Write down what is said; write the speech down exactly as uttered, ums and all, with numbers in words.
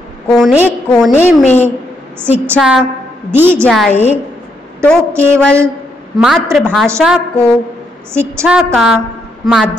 कोने कोने में शिक्षा दी जाए तो केवल मातृभाषा को शिक्षा का माध्यम।